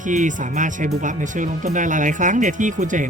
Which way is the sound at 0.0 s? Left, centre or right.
Right.